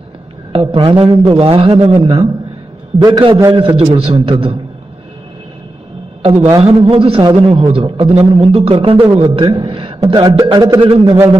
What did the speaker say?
ಆ ಪ್ರಾಣವೆಂಬ ವಾಹನವನ್ನ ಬೇಕಾದ ಹಾಗೆ ಸಜ್ಜುಗೊಳಿಸುವಂಥದ್ದು. ಅದು ವಾಹನ ಹೋದು, ಸಾಧನ ಹೋದು, ಅದು ನಮ್ಮನ್ನು ಮುಂದಕ್ಕೆ ಕರ್ಕೊಂಡು ಹೋಗುತ್ತೆ, ಮತ್ತೆ ಅಡೆತಡೆಗಳ ನಿವಾರಣೆ.